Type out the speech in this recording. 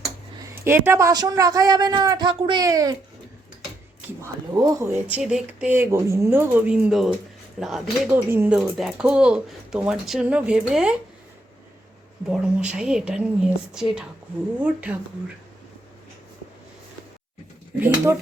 এটা বাসন রাখা যাবে না ঠাকুরের। কি ভালো হয়েছে দেখতে, গোবিন্দ গোবিন্দ রাধে গোবিন্দ। দেখো তোমার জন্য ভেবে বড় মশাই এটা নিয়ে এসছে। ঠাকুর ঠাকুর। ভিতর।